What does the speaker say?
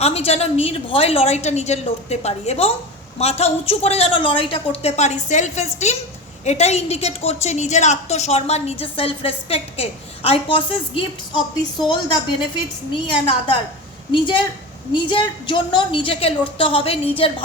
আমি যেন নির্ভয় লড়াইটা নিজের লড়তে পারি এবং মাথা উঁচু করে যেন লড়াইটা করতে পারি। সেলফ এস্টিম এটাই ইন্ডিকেট করছে নিজের আত্মসম্মান, নিজের self রেসপেক্টকে। I possess gifts of the soul the benefits me and other. নিজের নিজের জন্য নিজেকে লড়তে হবে, নিজের।